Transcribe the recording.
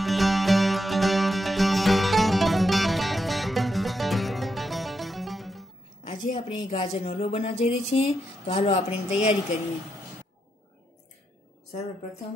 આજે આપણે ગાજરનો હલવો બનાવવા જઈ રહ્યા છીએ, તો હાલો આપણે તૈયારી કરીએ. સર્વપ્રથમ